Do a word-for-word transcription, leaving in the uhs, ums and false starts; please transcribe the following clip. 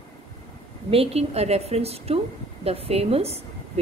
making a reference to the famous.